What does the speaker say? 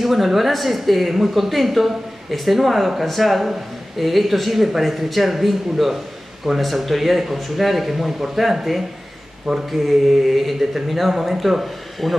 Bueno, el balance es muy contento, extenuado, cansado. Esto sirve para estrechar vínculos con las autoridades consulares, que es muy importante, porque en determinado momento uno